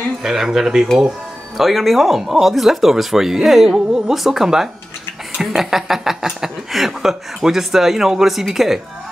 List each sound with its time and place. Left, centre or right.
0.2 s speech: centre